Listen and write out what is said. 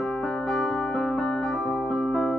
(no speech)